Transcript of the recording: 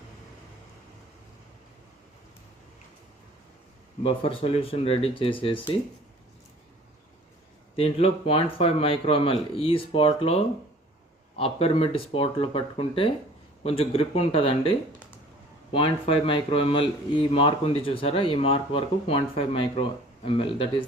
Buffer solution ready చేసేసి దీంట్లో 0.5 మైక్రోఎంఎల్ ఈ స్పాట్లో, అప్పర్ మిడ్ స్పాట్లో పట్టుకుంటే కొంచెం గ్రిప్ ఉంటుందండి. 0.5 మైక్రోఎంఎల్ ఈ మార్క్ ఉంది చూసారా, ఈ మార్క్ వరకు 0.5 micro ml, that is.